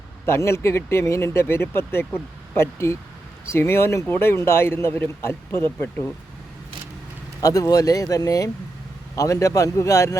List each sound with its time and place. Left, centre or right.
0.3 s a man's voice: left
7.4 s speech: left